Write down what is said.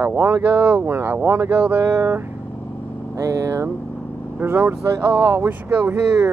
I want to go, when I want to go there, and there's no one to say, oh, we should go here.